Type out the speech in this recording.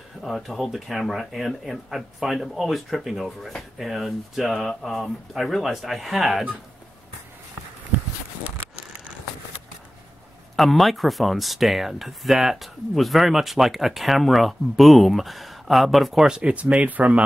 to hold the camera, and I find I'm always tripping over it. And I realized I had a microphone stand that was very much like a camera boom, but of course it's made from